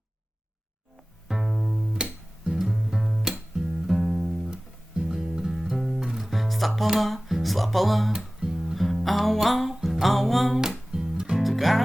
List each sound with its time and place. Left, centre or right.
1.3 s music: centre
1.5 s music: centre
1.9 s music: right
3.1 s music: centre
6.1 s music: centre
7.3 s speech: centre
8.5 s music: centre
10.6 s music: centre
11.3 s music: centre